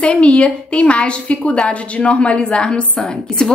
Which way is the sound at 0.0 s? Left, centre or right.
Left.